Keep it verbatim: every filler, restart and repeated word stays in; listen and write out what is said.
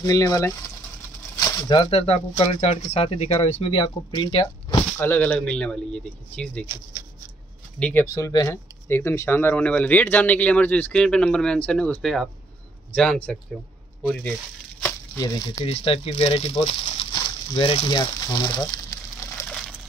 मिलने वाला है। ज़्यादातर तो आपको कलर चार्ट के साथ ही दिखा रहा हूँ। इसमें भी आपको प्रिंट या अलग अलग मिलने वाली है। ये देखिए चीज़ देखिए, डी कैप्सूल पे है, एकदम शानदार होने वाले। रेट जानने के लिए हमारे जो स्क्रीन पे नंबर मेंशन है उस पर आप जान सकते हो पूरी रेट। ये देखिए फिर इस टाइप की वेराइटी, बहुत वेराइटी है हमारे पास।